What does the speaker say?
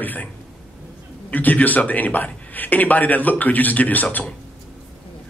Everything. You give yourself to anybody. Anybody that look good, you just give yourself to them.